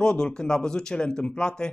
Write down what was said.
Rodul, când a văzut cele întâmplate,